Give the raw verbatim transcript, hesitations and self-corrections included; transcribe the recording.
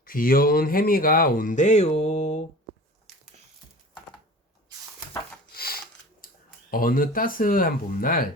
귀여운 해미가 온대요. 어느 따스한 봄날.